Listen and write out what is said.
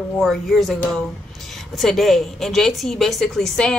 Wore years ago today. And JT basically saying